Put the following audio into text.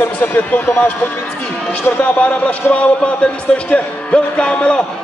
705 Tomáš Podivínský, čtvrtá Bára Blažková, o páté místo ještě Velká Mela.